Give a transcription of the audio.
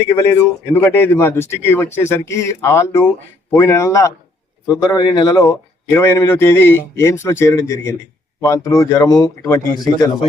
ఇవ్వలేదు. ఎందుకంటే ఇది మా దృష్టికి వచ్చేసరికి వాళ్ళు పోయిన నెల ఫిబ్రవరి నెలలో 28వ తేదీ ఎయిమ్స్ లో చేరడం జరిగింది. వాంతులు, జ్వరము ఇటువంటి సీజన్స్.